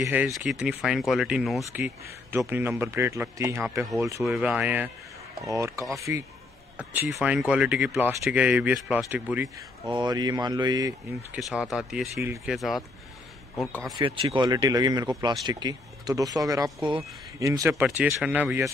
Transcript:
ये है इसकी इतनी fine quality nose की जो अपनी नंबर प्लेट लगती है, यहाँ पे होल्स हुए हुए आए हैं और काफ़ी अच्छी फाइन क्वालिटी की प्लास्टिक है, ABS plastic पूरी। और ये मान लो ये इनके साथ आती है सील के साथ, और काफ़ी अच्छी क्वालिटी लगी मेरे को प्लास्टिक की। तो दोस्तों अगर आपको इनसे परचेज़ करना है भैया।